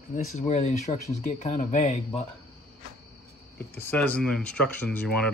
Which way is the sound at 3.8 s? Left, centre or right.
Centre.